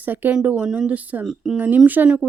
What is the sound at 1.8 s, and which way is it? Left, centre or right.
Speech, right.